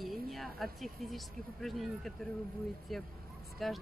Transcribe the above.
От тех физических упражнений, которые вы будете с каждым.